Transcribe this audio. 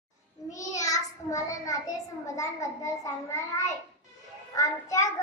मी आज तुम्हाला नातेसंबंधांबद्दल सांगणार आहे. आमच्या.